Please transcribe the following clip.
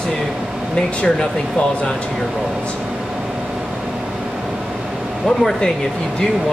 To make sure nothing falls onto your rolls. One more thing, if you do